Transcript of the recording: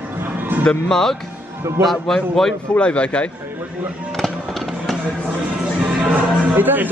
The mug that won't fall over, okay? It doesn't.